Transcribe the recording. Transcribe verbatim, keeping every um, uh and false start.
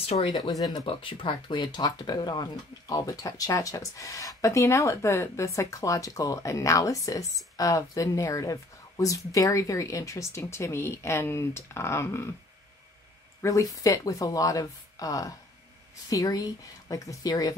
Story that was in the book she practically had talked about on all the t- chat shows. But the, anal- the, the psychological analysis of the narrative was very, very interesting to me, and um, really fit with a lot of uh, theory, like the theory of